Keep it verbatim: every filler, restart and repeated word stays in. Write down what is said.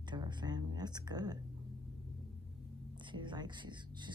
To her family. That's good. She's like, she's, she's